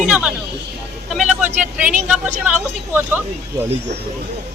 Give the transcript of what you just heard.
ના માનો. તમે લોકો જે ટ્રેનિંગ આપો છો એમાં આવું શીખવો છો?